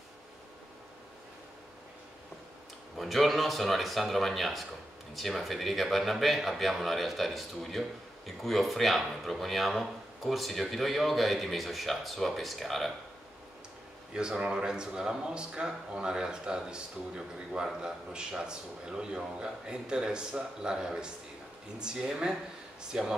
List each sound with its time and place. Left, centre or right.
3.0 s speech: centre
14.1 s a man's voice: centre